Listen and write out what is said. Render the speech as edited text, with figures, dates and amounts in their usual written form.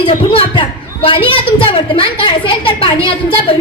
जपून वापरा. वाणी हा तुमचा वर्तमान काळ असेल तर पाणी हा तुमचा.